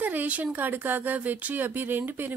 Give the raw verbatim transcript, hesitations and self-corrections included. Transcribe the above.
Ration கார்டுக்காக வெற்றி அபி ரெண்டு பேரும்.